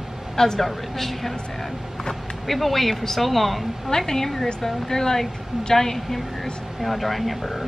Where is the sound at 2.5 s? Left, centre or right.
Centre.